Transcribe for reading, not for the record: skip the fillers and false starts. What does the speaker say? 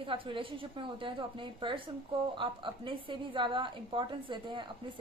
साथ रिलेशनशिप में होते हैं तो अपने पर्सन को आप अपने से भी ज़्यादा इंपॉर्टेंस देते हैं, अपने से।